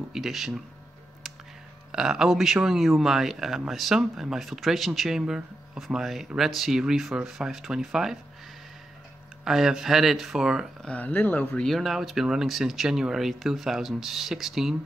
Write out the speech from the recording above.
Edition. I will be showing you my sump and my filtration chamber of my Red Sea Reefer 525. I have had it for a little over a year now. It's been running since January 2016.